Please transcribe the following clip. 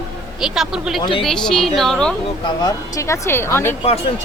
এই কাপড়গুলো একটু বেশি নরম, ঠিক আছে, অনেক। 100%।